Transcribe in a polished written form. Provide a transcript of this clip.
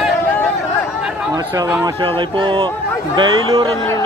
മാഷാ മാഷാ. ഇപ്പോൾ ബൈലൂർ എന്നുള്ള